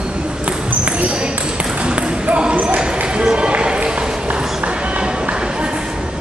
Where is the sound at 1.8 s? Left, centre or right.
Right.